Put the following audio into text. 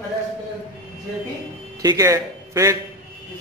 JP। ठीक है, फिर?